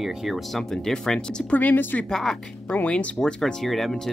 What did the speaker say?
We are here with something different. It's a premium mystery pack from Wayne Sports Cards here at Edmonton.